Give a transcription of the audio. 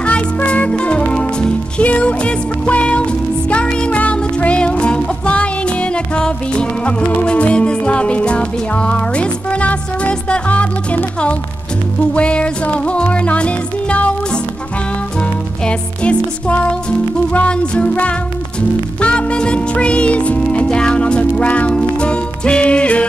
Iceberg. Q is for quail, scurrying round the trail, or flying in a covey, or cooing with his lovey-dovey. R is for rhinoceros, that odd-looking hulk, who wears a horn on his nose. S is for squirrel, who runs around, up in the trees and down on the ground. T.